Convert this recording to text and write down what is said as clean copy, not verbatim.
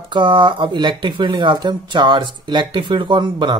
का अब electric field निकालते हैं हम, charge electric field कौन बनाता।